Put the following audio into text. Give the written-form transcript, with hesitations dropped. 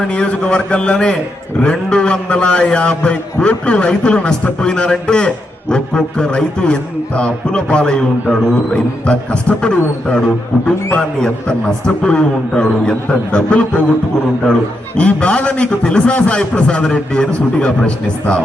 నియోజకవర్గంలోనే 250 కోట్లు రైతులు నష్టపోయినారంటే ఒక్కొక్క రైతు ఎంత అప్పుల పాలై ఉంటాడు, ఎంత కష్టపడి ఉంటాడు, కుటుంబాన్ని ఎంత నష్టపోయి ఉంటాడు, ఎంత డబ్బులు పోగొట్టుకుని ఉంటాడు. ఈ బాధ నీకు తెలుసా సాయి ప్రసాద్ రెడ్డి అని సూటిగా ప్రశ్నిస్తా.